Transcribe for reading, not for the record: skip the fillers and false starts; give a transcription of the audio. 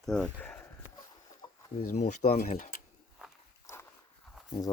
Так, візьму штангель.